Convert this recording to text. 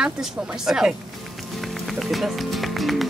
This for myself. Okay. Look at this.